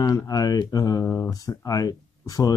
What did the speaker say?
I